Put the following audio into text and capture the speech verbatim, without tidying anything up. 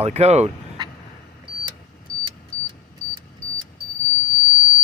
Code.